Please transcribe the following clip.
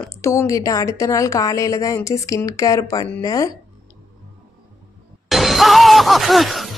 தூங்கிட்டேன். அடுத்த நாள் காலையில் தான் எழுந்துச்சி ஸ்கின் கேர் பண்ணேன்.